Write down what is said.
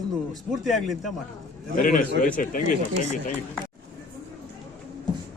ಒಂದು ಸ್ಫೂರ್ತಿ ಆಗಲಿ ಅಂತ ಮಾಡಿರ್ತಾರೆ. Very nice, well said. Thank you sir, thank you, thank you.